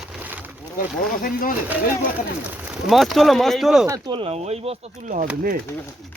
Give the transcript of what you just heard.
বড় বস্তা নিতে আমাদের এই বস্তা নিয়ে। মাছ তোলো, মাছ তোলো। তোল না, ওই বস্তা তুললে হবে নে।